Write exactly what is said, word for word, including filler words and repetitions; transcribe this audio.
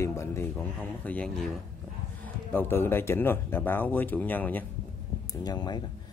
Tìm bệnh thì cũng không mất thời gian nhiều. Đầu tư đã chỉnh rồi, đã báo với chủ nhân rồi nha, chủ nhân máy rồi.